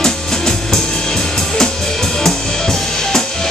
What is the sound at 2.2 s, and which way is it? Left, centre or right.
Drum kit, centre.